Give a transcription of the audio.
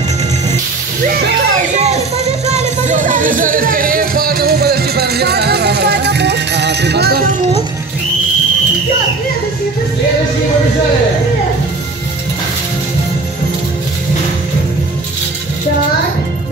Побежали, побежали, Все, побежали скорее по одному, подожди, подожди. По одному, по одному. По одному. Все, следующий, следующий побежали. Так.